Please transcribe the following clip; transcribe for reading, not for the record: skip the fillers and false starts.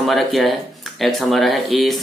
हमारा क्या है, x हमारा है a।